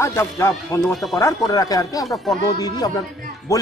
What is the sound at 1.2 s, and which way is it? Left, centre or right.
Speech, centre.